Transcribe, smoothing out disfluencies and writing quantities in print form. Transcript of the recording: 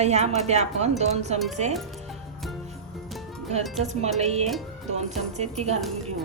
ह्यामध्ये आपण 2 चमचे घरचंच मलई आहे, 2 चमचे ती घालून घेऊ.